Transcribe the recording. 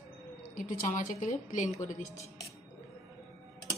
একটু চামচে করে প্লেন করে দিচ্ছি।